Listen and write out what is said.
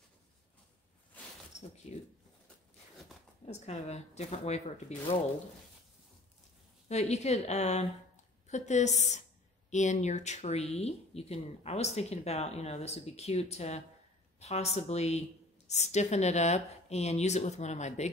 So cute. That was kind of a different way for it to be rolled. But you could put this in your tree. You can, I was thinking about, you know, this would be cute to possibly stiffen it up and use it with one of my big